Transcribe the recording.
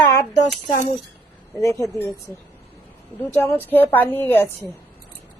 8-10 চামচ রেখে দিয়েছে, 2 চামচ খেয়ে পালিয়ে গেছে।